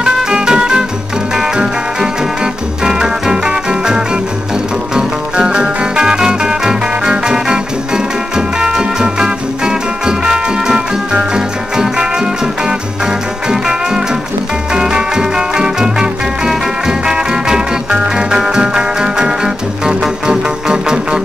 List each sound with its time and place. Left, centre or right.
0.0 s music: centre